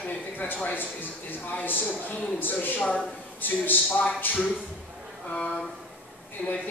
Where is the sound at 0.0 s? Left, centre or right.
Left.